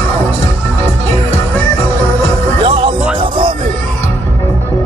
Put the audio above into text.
يا الله يا رامي.